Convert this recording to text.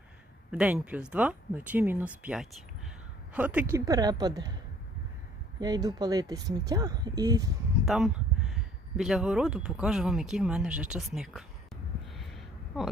Вдень плюс 2, вночі мінус 5. Отакі перепади. Я йду палити сміття і там біля городу покажу вам, який в мене вже часник.